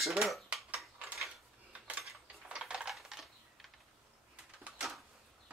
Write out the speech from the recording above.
It up.